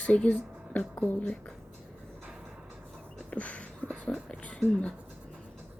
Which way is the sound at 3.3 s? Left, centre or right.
Left.